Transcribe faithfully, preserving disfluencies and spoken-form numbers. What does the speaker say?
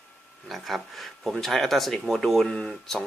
นะครับ ผมใช้ Ultrasonic Module